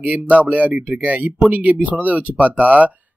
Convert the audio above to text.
Game தான் விளையாடிட்டு இருக்கேன். இப்போ நீங்க இப்படி சொன்னதை வச்சு பார்த்தா